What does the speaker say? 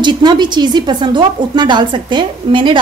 जितना भी चीज़ी पसंद हो आप उतना डाल सकते हैं। मैंने